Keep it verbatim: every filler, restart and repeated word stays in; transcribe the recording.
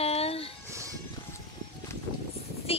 Sí.